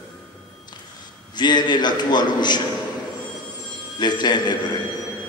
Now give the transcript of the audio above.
Viene la tua luce, le tenebre.